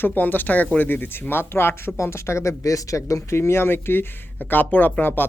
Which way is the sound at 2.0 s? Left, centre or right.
Left.